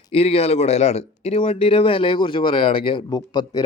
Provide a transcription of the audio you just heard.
ഇരിങ്ങാലക്കുടയിലാണ്. ഇനി വണ്ടിയുടെ വിലയെക്കുറിച്ച് പറയുകയാണെങ്കിൽ 32.